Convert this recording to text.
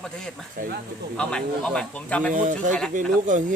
ประเทศมา ใครจะไป เอาใหม่ผมเอาใหม่ผมจะไม่พูดชื่อใครแล้ว จะไปรู้ก็เฮีย